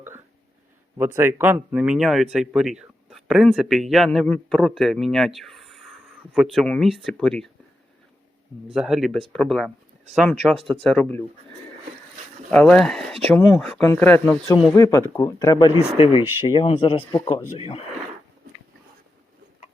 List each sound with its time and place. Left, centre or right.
0.9 s speech: centre
8.7 s speech: centre
12.5 s speech: centre; by 17.0 s left
17.0 s speech: centre